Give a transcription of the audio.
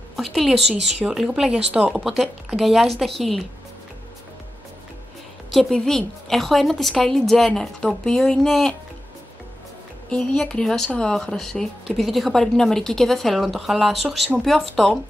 Όχι τελείως ίσιο, λίγο πλαγιαστό, οπότε αγκαλιάζει τα χείλη. Και επειδή έχω ένα της Kylie Jenner, το οποίο είναι ίδια ακριβώς όχρωση, και επειδή το είχα πάρει από την Αμερική και δεν θέλω να το χαλάσω, χρησιμοποιώ αυτό.